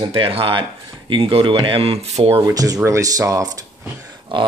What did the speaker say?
Isn't that hot. You can go to an M4, which is really soft.